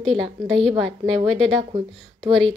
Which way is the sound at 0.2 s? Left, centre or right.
Right.